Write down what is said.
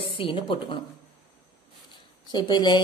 சின்னு போட்டுக்கணும். ஸோ இப்போ இதில்.